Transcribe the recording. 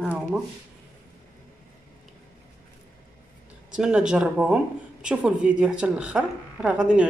ها هما. نتمنى تجربوهم، تشوفوا الفيديو حتى الآخر، راه غادي.